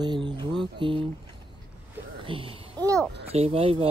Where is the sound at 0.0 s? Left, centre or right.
Centre.